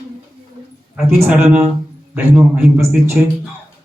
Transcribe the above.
પ્રાથમિક શાળાના બહેનો અહીં ઉપસ્થિત છે.